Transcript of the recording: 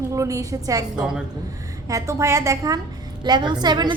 গুলো নিয়ে এসেছে একদম। হ্যাঁ, তো ভাইয়া দেখান লেভেল 7-এ।